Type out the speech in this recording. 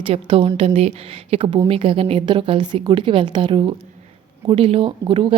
చెప్తూ ఉంటుంది. ఇక భూమి గగన్ ఇద్దరు కలిసి గుడికి వెళ్తారు. గుడిలో గురువు.